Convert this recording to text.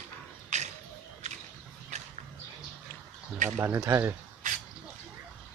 นะครับบ้านไทย